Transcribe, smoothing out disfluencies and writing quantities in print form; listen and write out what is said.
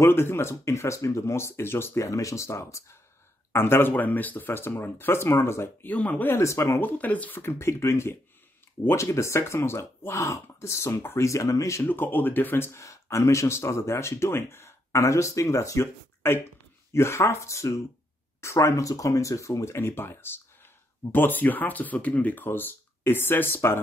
Well, the thing that's interests me the most is just the animation styles. And that is what I missed the first time around. The first time around, I was like, yo, man, what the hell is Spider-Man? What the hell is freaking pig doing here? Watching it the second time, I was like, wow, this is some crazy animation. Look at all the different animation styles that they're actually doing. And I just think that you have to try not to come into a film with any bias. But you have to forgive me because it says Spider-Man.